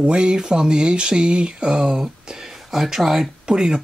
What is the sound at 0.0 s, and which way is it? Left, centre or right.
Speech, right.